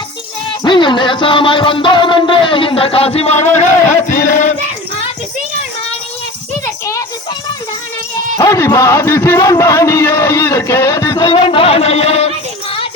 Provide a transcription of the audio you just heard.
நீயும் நேசமாய் வந்தோம் என்றே இந்த காசி மாநகரத்திலே. அடிமாதி சிவன் மாணியே இதற்கே திசை வந்தானையே.